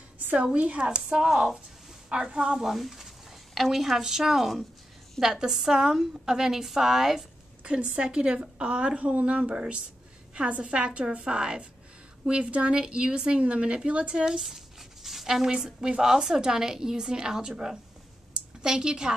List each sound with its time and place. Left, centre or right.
0.4 s a woman's voice: right
2.6 s speech: centre
7.6 s a woman's voice: right
14.4 s a woman's voice: centre